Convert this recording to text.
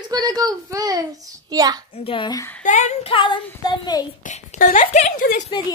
Who's gonna go first? Yeah. Okay. Then Callum, then me. So let's get into this video.